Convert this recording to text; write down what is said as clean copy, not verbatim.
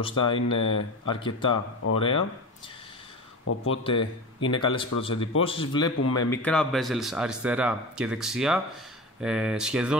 Μπροστά είναι αρκετά ωραία. Οπότε είναι καλές οι πρώτες εντυπώσεις. Βλέπουμε μικρά bezels αριστερά και δεξιά, σχεδόν.